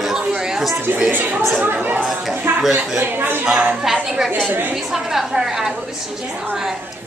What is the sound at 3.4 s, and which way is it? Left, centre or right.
Speech, centre.